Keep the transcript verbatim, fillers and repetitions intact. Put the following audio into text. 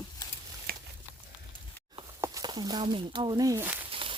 ของดาวเหม่งเอานี่